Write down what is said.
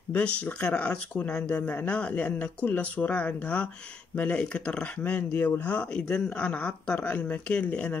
باش القراءة تكون عندها معنى، لأن كل سورة عندها ملائكة الرحمن ديالها. إذا أنعطر المكان اللي أنا.